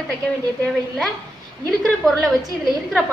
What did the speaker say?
தைக்க வேண்டிய தேவையில்லை. இருக்கிற பொருளை வச்சு இதில் இருக்கிற